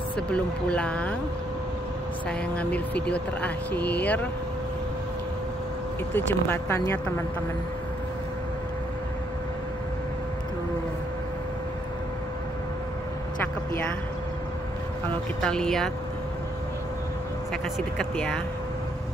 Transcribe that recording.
Sebelum pulang, saya ngambil video terakhir. Itu jembatannya, teman-teman. Tuh. Cakep ya. Kalau kita lihat, saya kasih dekat ya.